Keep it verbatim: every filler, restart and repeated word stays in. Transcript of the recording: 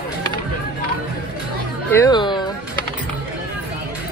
Ew.